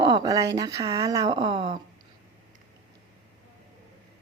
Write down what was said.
ออกอะไรนะคะ เราออก